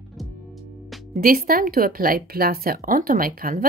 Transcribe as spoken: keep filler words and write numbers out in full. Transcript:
This time to apply plaster onto my canvas.